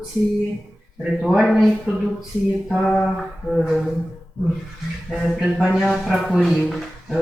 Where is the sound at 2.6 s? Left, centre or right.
Centre.